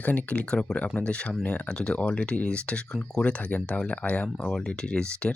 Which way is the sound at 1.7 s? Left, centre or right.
Centre.